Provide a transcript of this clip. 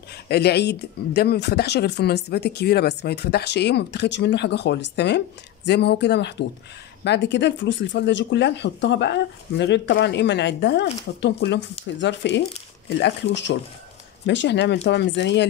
لعيد. ده ما بيتفتحش غير في المناسبات الكبيرة بس، ما يتفتحش إيه وما بيتاخدش منه حاجة خالص، تمام، زي ما هو كده محطوط. بعد كده الفلوس اللي فاضلة دي كلها نحطها بقى من غير طبعا إيه ما نعدها، نحطهم كلهم في ظرف إيه الأكل والشرب. ماشي. هنعمل طبعا ميزانية.